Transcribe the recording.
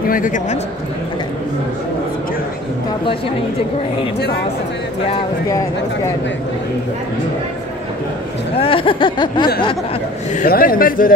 You want to go get lunch? Okay. God bless you, honey. You did great. It was awesome. Yeah, it was good. It was good. But I understood.